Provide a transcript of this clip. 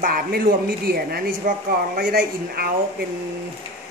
บาทไม่รวม media นะ นี่เฉพาะกลองก็จะได้ in out เป็น